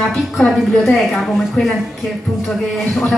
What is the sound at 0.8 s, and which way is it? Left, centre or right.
Speech, centre.